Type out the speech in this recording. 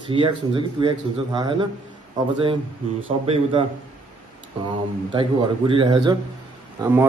3x हुन्छ कि 2x हुन्छ थाहा छैन। अब चाहिँ सबै उता दाइको घर कुरिरहेको छ। म।